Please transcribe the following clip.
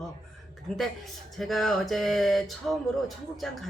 근데 제가 어제 처음으로 청국장.